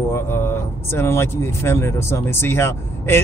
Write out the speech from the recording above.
Or sounding like you effeminate or something. See how,